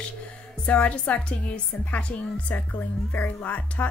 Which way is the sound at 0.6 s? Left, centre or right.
Left.